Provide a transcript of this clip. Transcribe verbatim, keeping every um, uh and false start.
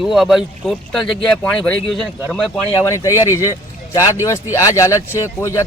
જુઓ, આ બાજુ ટોટલ જગ્યાએ પાણી ભરાઈ ગયું છે અને ઘરમાં પાણી આવવાની તૈયારી છે. ચાર દિવસથી આ જ હાલત છે. કોઈ જાત.